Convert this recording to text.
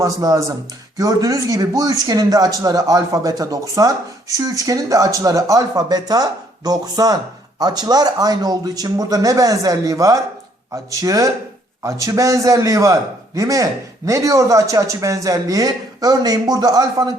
Lazım. Gördüğünüz gibi bu üçgenin de açıları alfa beta 90. Şu üçgenin de açıları alfa beta 90. Açılar aynı olduğu için burada ne benzerliği var? Açı açı benzerliği var. Değil mi? Ne diyordu açı açı benzerliği? Örneğin burada alfanın